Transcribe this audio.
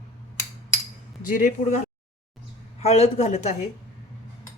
जिरेपूड हळद घालत आहे.